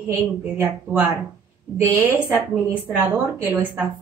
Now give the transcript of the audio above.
De actuar de ese administrador que lo está.